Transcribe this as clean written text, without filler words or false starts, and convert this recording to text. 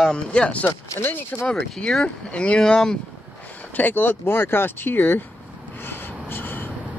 Yeah, so, and then you come over here, and you take a look more across here.